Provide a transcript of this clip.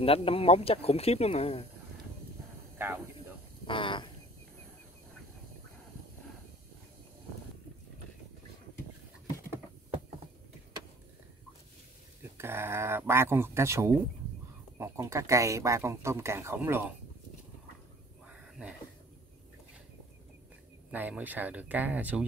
Đánh đấm móng chắc khủng khiếp lắm mà. Cào dính được. À. Được ba con cá sủ, một con cá cày, ba con tôm càng khổng lồ. Nè. Này mới sờ được cá sủ.